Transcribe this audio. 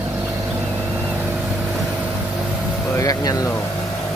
Bơi rất nhanh luôn.